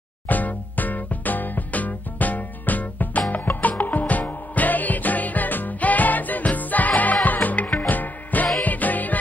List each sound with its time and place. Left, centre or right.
0.3 s music: left